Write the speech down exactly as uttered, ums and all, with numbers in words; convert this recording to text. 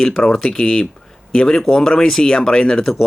പ്രവർത്തിക്കുകയും ഇവർ കോംപ്രമൈസ് ചെയ്യാൻ പറയുന്നിടത്ത്.